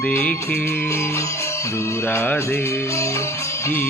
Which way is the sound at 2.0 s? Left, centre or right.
Left.